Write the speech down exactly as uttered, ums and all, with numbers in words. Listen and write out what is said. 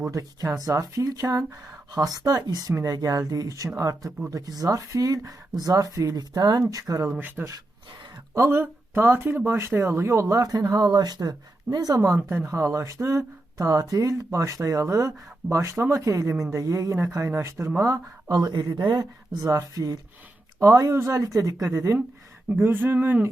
Buradaki ken zarf fiilken hasta ismine geldiği için artık buradaki zarf fiil zarf fiillikten çıkarılmıştır. Alı tatil başlayalı yollar tenhalaştı. Ne zaman tenhalaştı? Tatil başlayalı, başlamak eyleminde y yine kaynaştırma, alı eli de zarf fiil. A'ya özellikle dikkat edin. Gözümün